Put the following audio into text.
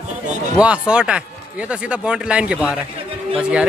वाह शॉट है, ये तो सीधा बाउंड्री लाइन के बाहर है, बच गया।